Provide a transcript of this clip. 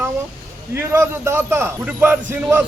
ఈ రోజు దాత గుడిపాటి శ్రీనివాస్.